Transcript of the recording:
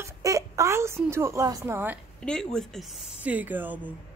I listened to it last night, and it was a sick album.